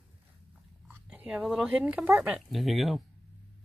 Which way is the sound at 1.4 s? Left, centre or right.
Centre.